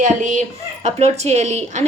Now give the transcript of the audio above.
చేయాలి, అప్లోడ్ చేయాలి అని.